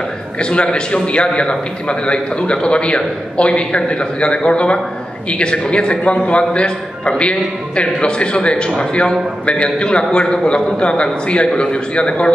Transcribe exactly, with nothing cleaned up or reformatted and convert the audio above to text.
Que es una agresión diaria a las víctimas de la dictadura todavía hoy vigente en la ciudad de Córdoba, y que se comience cuanto antes también el proceso de exhumación mediante un acuerdo con la Junta de Andalucía y con la Universidad de Córdoba.